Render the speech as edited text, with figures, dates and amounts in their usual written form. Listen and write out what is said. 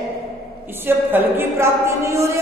इससे फल की प्राप्ति नहीं हो रही।